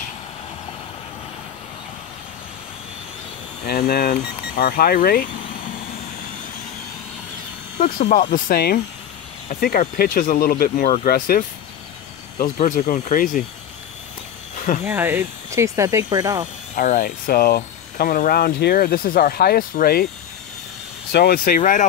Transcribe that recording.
And then our high rate looks about the same. I think our pitch is a little bit more aggressive. Those birds are going crazy. Yeah, it chased that big bird off. All right, so coming around here, this is our highest rate. So I would say right off